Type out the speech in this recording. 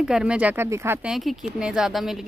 घर में जाकर दिखाते हैं कि कितने ज़्यादा मिल गए।